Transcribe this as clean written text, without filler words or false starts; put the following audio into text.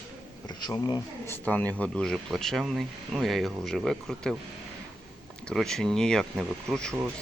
Причому стан його дуже плачевний. Ну, я його вже викрутив. Коротше, ніяк не викручувався.